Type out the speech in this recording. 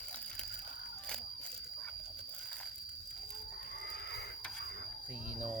4 หน่อ